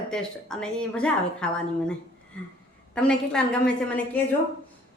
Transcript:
Test અને એ મજા આવે ખાવાની મને. તમને કેટલાને ગમે છે મને કહેજો.